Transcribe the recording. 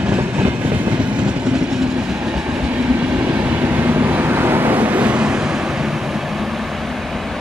(no speech)